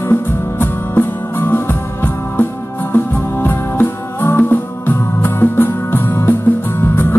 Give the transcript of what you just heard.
(no speech)